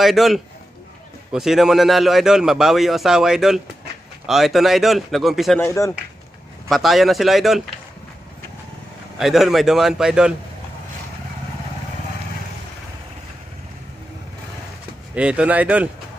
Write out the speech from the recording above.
Idol. Kung sino man nanalo, idol, mabawi yung asawa, idol. Ah, ito na, idol. Nag-umpisa na, idol. Patayan na sila, idol. Idol, may dumaan pa, idol. Ito na, idol.